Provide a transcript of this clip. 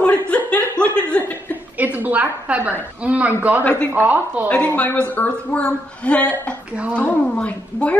What is it? What is it? It's black pepper. Oh my god, that's awful. I think mine was earthworm. God. Oh my, why